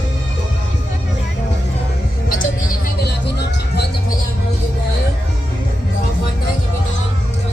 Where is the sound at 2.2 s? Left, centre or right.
Left.